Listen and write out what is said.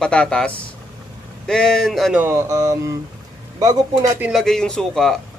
Patatas. Then, bago po natin lagay yung suka,